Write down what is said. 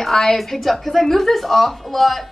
I picked up, because I move this off a lot.